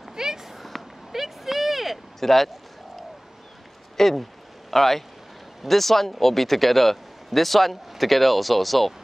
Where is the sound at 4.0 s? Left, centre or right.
Centre.